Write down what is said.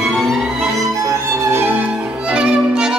(no speech)